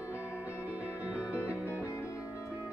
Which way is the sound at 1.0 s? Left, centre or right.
Right.